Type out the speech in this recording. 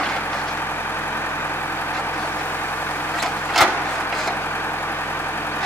(no speech)